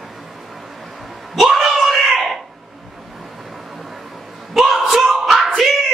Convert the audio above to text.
বনমনে বৎস আছি।